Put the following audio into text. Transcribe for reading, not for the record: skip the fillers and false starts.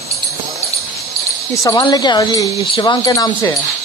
ये सामान लेके आओ जी, ये शिवांग के नाम से है।